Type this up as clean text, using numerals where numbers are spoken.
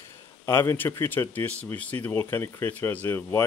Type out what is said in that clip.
I've interpreted this, we see the volcanic crater as a Y